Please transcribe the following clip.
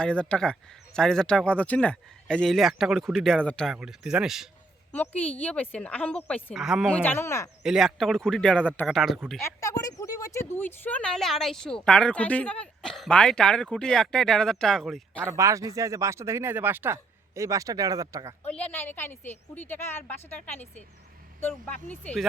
4000 টাকা, 4000 টাকা কথা হচ্ছিস না? এই যে এলে একটা করে খুঁটি 1500 টাকা করে, তুই জানিস? মোক কি ইয়ে পাইছেন, আহাম্বক পাইছেন? মুই আহাম্মক নয়। জানো না। এলে একটা করে খুঁটি 1500 টাকা, টারের খুঁটি। একটা করে খুঁটি বলছে 200 নাহলে 250। টারের খুঁটি। 400 টাকা। ভাই, টারের খুঁটি একটাই 1500 টাকা করে। আর বাঁশ নিচে আছে, বাঁশটা দেখি না, এই যে বাঁশটা, এই বাঁশটা 1500 টাকা। ওইলে নাই কানিছে 20 টাকা আর 22 টাকা কানিছে তোর বাপ নিছে। তুই।